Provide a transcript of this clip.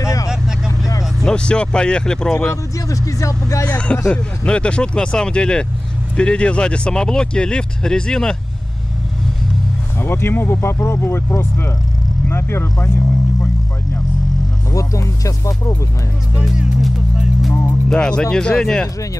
Стандартная комплектация. Ну все, поехали, пробуем. Диван у дедушки взял погонять машину. Ну это шутка, на самом деле. Впереди, сзади самоблоки, лифт, резина. А вот ему бы попробовать просто на первый пониженный тихонько подняться. Вот он сейчас попробует, наверное, скорее всего. Но... Да, Ну, там, занижение. Да, занижение.